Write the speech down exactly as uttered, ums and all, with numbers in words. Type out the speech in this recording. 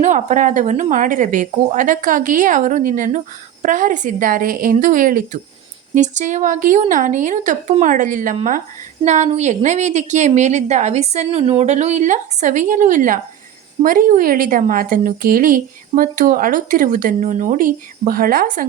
ಅಪರಾಧವನ್ನು ಮಾಡಿರಬೇಕು, ಅದಕ್ಕಾಗಿಯೇ ಅವರು ನಿನ್ನನ್ನು ಪ್ರಹರಿಸಿದ್ದಾರೆ ಎಂದು ಹೇಳಿತು. ನಿಶ್ಚಯವಾಗಿಯೂ ನಾನೇನೂ ತಪ್ಪು ಮಾಡಲಿಲ್ಲಮ್ಮ. ನಾನು ಯಜ್ಞವೇದಿಕೆಯ ಮೇಲಿದ್ದ ಹವಿಸ್ಸನ್ನು ನೋಡಲೂ ಇಲ್ಲ, ಸವಿಯಲೂ ಇಲ್ಲ. ಮರಿಯು ಹೇಳಿದ ಮಾತನ್ನು ಕೇಳಿ ಮತ್ತು ಅಳುತ್ತಿರುವುದನ್ನು ನೋಡಿ ಬಹಳ.